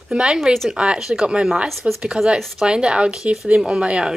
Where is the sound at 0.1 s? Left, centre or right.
Centre.